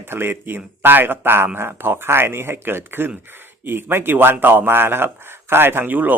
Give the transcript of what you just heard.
ทะเลจีนใต้ก็ตามฮะพอค่ายนี้ให้เกิดขึ้น อีกไม่กี่วันต่อมานะครับ ค่ายทางยุโร